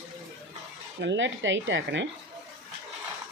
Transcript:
നല്ലതായിട്ട് ടൈറ്റ് ആക്കണേ.